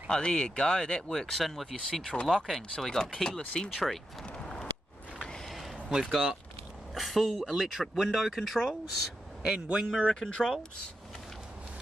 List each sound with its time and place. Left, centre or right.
0.1 s speech: centre
1.9 s speech: centre
2.7 s speech: centre
3.7 s a sound: centre
6.9 s speech: centre
9.4 s speech: centre
9.9 s speech: centre